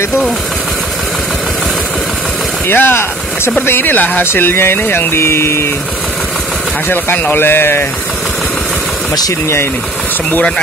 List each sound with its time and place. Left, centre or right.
2.7 s speech: left
6.9 s a man's voice: left